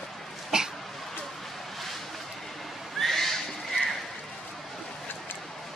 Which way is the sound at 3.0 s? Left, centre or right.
Centre.